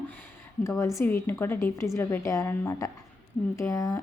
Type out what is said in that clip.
ఇంకా వలిసి వీటిని కూడా డీప్ ఫ్రిడ్జ్లో పెట్టేయాలన్నమాట. ఇంకా.